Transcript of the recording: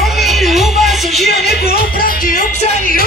Míru, vás žije nebo opravdu obsání.